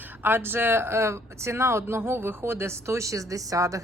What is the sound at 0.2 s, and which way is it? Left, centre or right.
Speech, right.